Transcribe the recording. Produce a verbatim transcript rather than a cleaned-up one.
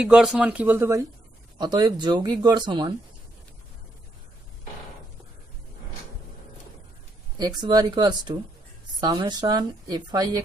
গড় সমান কি বলতে পারি? অতএব যৌগিক গড় সমান X bar equals to summation F I.